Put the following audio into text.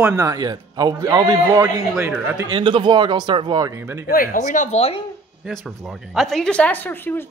I'm not yet. I'll be vlogging later. At the end of the vlog, I'll start vlogging. Then you can ask. Wait, are we not vlogging? Yes, we're vlogging. I thought you just asked her if she was.